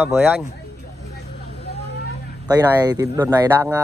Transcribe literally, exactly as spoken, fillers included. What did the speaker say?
Với anh. Cây này thì đợt này đang.